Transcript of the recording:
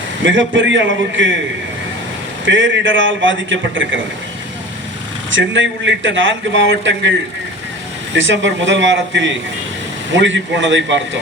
மிகப்பெரிய அளவுக்கு பேரிடரால் பாதிக்கப்பட்டிருக்கிறது. சென்னை உள்ளிட்ட 4 மாவட்டங்கள் டிசம்பர் முதல் வாரத்தில் மூழ்கி போனதை பார்த்தோம்.